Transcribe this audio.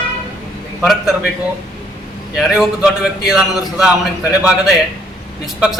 ಹೊರಗೆ ತರಬೇಕು. ಯಾರೇ ಒಬ್ಬ ದೊಡ್ಡ ವ್ಯಕ್ತಿ ಇದಾನಂದ್ರೆ ಸದಾ ಅವನಿಗೆ ತಲೆಬಾಗದೆ ನಿಷ್ಪಕ್ಷ.